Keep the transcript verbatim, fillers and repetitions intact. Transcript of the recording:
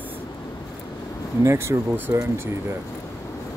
Inexorable certainty that.